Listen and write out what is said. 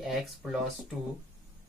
X plus 2।